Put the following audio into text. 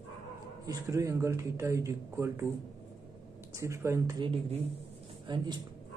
Screw angle theta is equal to 6.3 degree and